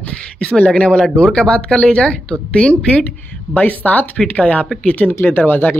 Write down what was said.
इसमें लगने वाला डोर का बात कर ली जाए तो 3 feet by 7 feet का यहाँ पे किचन के लिए दरवाज़ा।